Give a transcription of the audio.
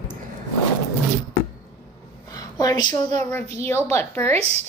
I want to show the reveal, but first,